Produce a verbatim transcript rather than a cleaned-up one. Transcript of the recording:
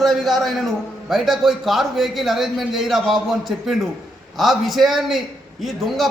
రవి గారు ఆయనను బయటకు పోయి car vehicle arrangement చేయరా బాబు అని చెప్పిండు. ఆ విషయాన్ని ఈ దొంగ.